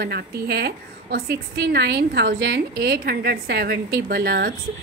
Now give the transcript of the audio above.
बनाती है और 69,870 बल्ब्स।